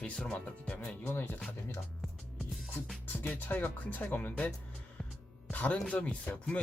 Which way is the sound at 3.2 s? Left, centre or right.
Left.